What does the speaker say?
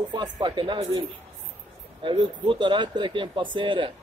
Vastpakken, hij wil. Hij wil voet eruit trekken en passeren.